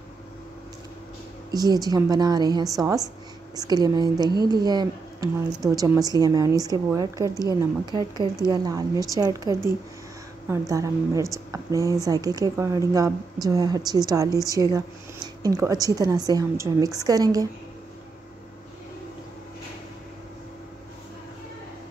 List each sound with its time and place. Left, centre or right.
1.5 s speech: centre